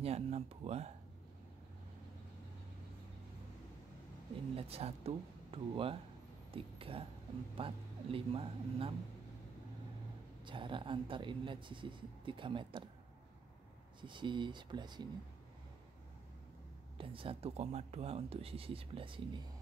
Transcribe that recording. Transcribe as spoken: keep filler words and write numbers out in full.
Enam buah inlet satu, dua, tiga, empat, lima, enam. Jarak antar inlet sisi tiga meter sisi sebelah sini dan satu koma dua untuk sisi sebelah sini.